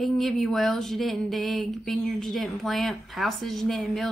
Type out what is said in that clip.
He can give you wells you didn't dig, vineyards you didn't plant, houses you didn't build.